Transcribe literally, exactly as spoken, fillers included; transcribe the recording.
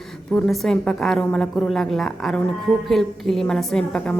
पूर्ण स्वयंपाक आरव मला करू लागला. आरवने खूप हेल्प केली मला स्वयंपाकामध्ये.